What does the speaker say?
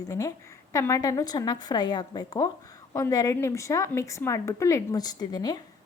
ಟೊಮ್ಯಾಟೊನು ಚೆನ್ನಾಗಿ ಫ್ರೈ ಆಗಬೇಕು. ಒಂದೆರಡು ನಿಮಿಷ ಮಿಕ್ಸ್ ಮಾಡಿಬಿಟ್ಟು ಲಿಡ್ ಮುಚ್ತಿದ್ದೀನಿ.